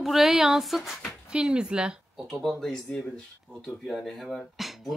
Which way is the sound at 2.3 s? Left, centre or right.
Centre.